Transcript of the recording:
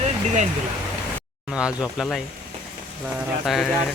Design दिला. आज झोपलेला आहे. तर आता.